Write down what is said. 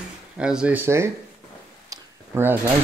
As they say, or as I